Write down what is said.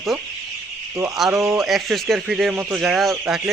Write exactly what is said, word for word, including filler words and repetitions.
তো তো আরও একশো স্কোয়ার ফিটের মতো জায়গা রাখলে।